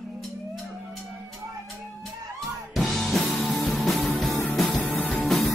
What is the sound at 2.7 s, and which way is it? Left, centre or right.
Music, centre.